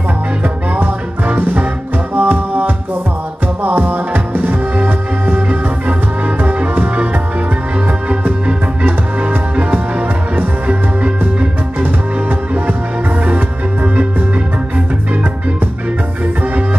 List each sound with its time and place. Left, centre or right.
1.3 s music: right
5.3 s music: right
8.5 s music: right
11.8 s music: right